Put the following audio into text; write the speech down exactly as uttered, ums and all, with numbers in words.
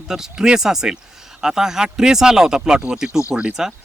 जर स्ट्रेस असेल, आता हा ट्रेस आला होता प्लॉटवरती टू फोर डीचा.